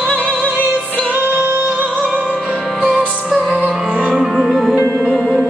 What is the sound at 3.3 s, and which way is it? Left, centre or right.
Music, centre.